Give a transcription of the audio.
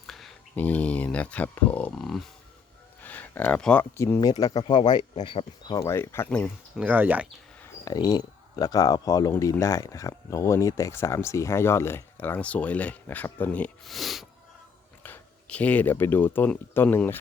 นี่นะครับผม เพาะกินเม็ดแล้วก็เพาะไว้นะครับเพาะไว้พักหนึ่งมันก็ใหญ่ อันนี้แล้วก็เอาพอลงดินได้นะครับโอ้โหอันนี้แตก 3 4 5 ยอดเลยกำลังสวยเลยนะครับต้นนี้ โอเค เดี๋ยวไปดูต้นอีกต้นหนึ่งนะครับ